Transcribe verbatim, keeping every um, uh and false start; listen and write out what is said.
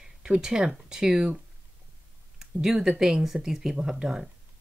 To attempt to do the things that these people have done.